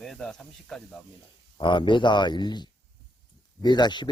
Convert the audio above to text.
메다 30까지 나옵니다. 아, 메다 1, 메다 10.